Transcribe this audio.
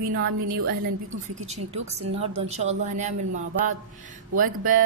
عاملين إيه؟ واهلا بيكم في Kitchen Talks. النهارده ان شاء الله هنعمل مع بعض وجبة.